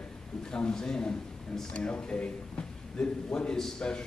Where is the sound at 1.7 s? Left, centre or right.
Left.